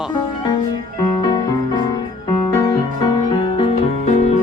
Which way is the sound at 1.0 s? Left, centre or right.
Centre.